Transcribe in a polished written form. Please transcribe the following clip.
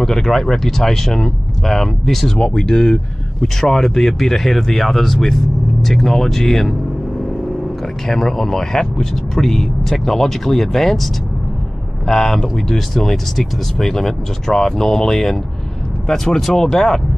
We've got a great reputation. This is what we do. We try to be a bit ahead of the others with technology, and got a camera on my hat, which is pretty technologically advanced. But we do still need to stick to the speed limit and just drive normally, and that's what it's all about.